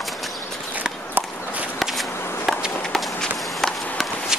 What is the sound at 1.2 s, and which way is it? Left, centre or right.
Walk, right.